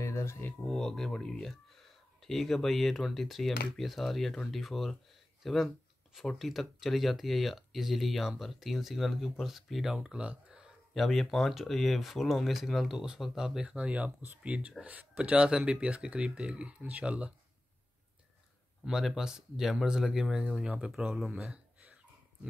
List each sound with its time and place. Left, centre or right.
0.0 s a sound: left
0.7 s music: centre
1.1 s speech: left
2.2 s speech: centre
9.9 s speech: right
11.0 s speech: centre
13.6 s speech: right
18.9 s speech: centre